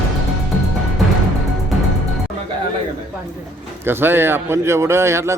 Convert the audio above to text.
कसं आहे, आपण जेवढं ह्यातला.